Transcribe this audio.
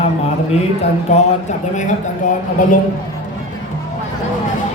มาตรงนี้จันกรจับได้ไหมครับจันกรเอาบอลลง